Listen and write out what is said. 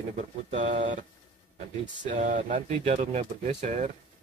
Ini berputar, nanti jarumnya bergeser.